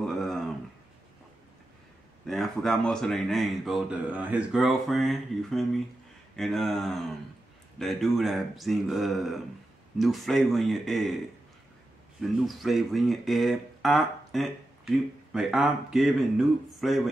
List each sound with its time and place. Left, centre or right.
0.0 s a sound: centre
2.2 s speech: centre
12.2 s speech: centre